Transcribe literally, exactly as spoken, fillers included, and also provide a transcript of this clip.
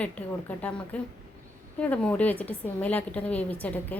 ഇട്ട് കൊടുക്കട്ടെ നമുക്ക്. ഇത് മൂടി വെച്ചിട്ട് സിമ്മിലാക്കിയിട്ടൊന്ന് വേവിച്ചെടുക്കുക.